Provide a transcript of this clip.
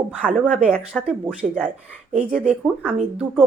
ভালোভাবে একসাথে বসে যায়। এই যে দেখুন, আমি দুটো